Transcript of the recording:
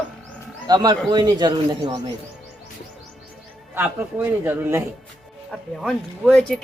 અમારે કોઈની જરૂર નહીં, અમે આપણે કોઈની જરૂર નહીં. આ ભેહન જુઓ છે.